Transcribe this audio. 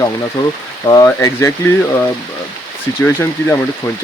जावंक ना. So exactly situation कितें म्हणटा खंयच्या.